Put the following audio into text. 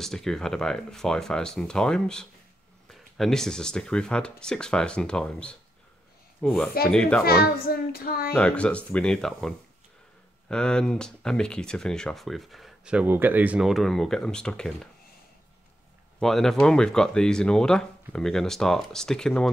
Sticker we've had about 5,000 times. And this is a sticker we've had 6,000 times. Oh, we need that one. 7,000 times. No, because we need that one. And a Mickey to finish off with. So we'll get these in order and we'll get them stuck in. Right then everyone, we've got these in order and we're going to start sticking the ones.